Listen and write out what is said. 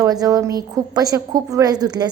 जवळजवळ मी खूप अशा खूप वेळेस धुतले.